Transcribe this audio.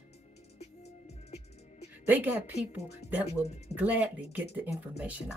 They got people that will gladly get the information.